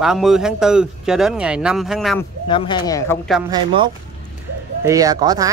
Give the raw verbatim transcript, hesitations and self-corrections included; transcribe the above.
ba mươi tháng tư cho đến ngày năm tháng năm năm hai nghìn không trăm hai mươi mốt. Thì cỏ Thái.